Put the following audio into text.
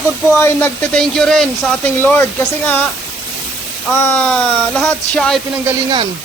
Ako po ay nagte-thank you rin sa ating Lord kasi nga lahat siya ay pinanggalingan.